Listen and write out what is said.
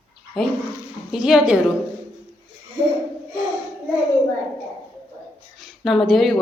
I, ಇದ್ಯಾವ ದೇವರು? ನಮ್ಮ ದೇವರಿಗೆ.